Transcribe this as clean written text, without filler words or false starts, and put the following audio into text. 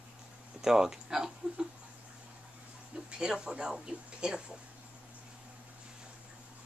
The dog. Oh. You pitiful dog. You pitiful.